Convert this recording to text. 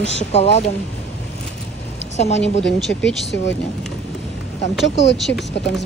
С шоколадом. Сама не буду ничего печь сегодня. Там chocolate chips, потом с